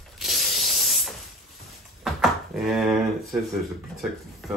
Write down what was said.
And it says there's a protective film.